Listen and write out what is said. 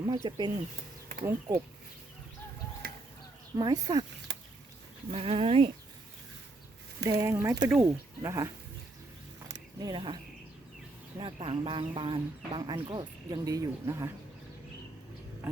มากจะเป็น วงกบ ไม้สัก ไม้ แดงไม้ประดู่นะคะ นี่นะคะ หน้าต่างบางบานบางอันก็ยังดีอยู่นะคะ